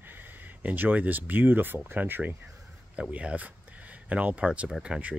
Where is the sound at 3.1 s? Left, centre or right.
Right.